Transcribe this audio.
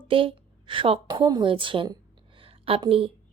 সক্ষম হয়েছেন। আপনি।